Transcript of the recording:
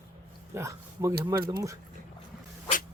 자, 먹이 한 마리 더 물.